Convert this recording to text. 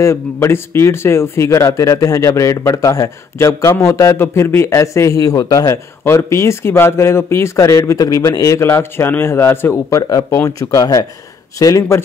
बड़ी स्पीड से फिगर आते रहते हैं जब रेट बढ़ता है, जब कम होता है तो फिर भी ऐसे ही होता है। और पीस की बात करें तो पीस का रेट भी तकरीबन 1,96,000 से ऊपर पहुंच चुका है। सेलिंग पर।